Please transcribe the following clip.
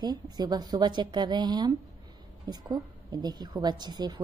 सुबह सुबह चेक कर रहे हैं हम इसको। ये देखिए खूब अच्छे से।